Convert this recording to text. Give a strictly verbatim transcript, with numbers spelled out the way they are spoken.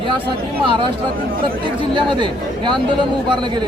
यासाठी महाराष्ट्रातील प्रत्येक जिल्ह्यामध्ये हे आंदोलन उभारलं गेले.